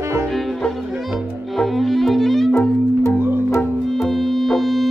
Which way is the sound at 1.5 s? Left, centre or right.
Centre.